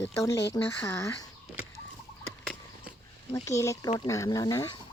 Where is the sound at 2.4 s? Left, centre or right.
Centre.